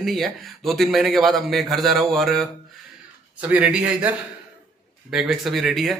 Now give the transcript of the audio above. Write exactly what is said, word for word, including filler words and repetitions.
नहीं है, दो तीन महीने के बाद अब मैं घर जा रहा हूँ और सभी रेडी है इधर, बैग वैग सभी रेडी है।